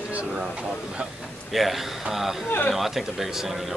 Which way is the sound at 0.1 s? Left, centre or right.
Right.